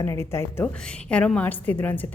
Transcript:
ನಡೀತಾ ಇತ್ತು. ಯಾರೋ ಮಾಡಿಸ್ತಿದ್ರು ಅನ್ಸುತ್ತೆ.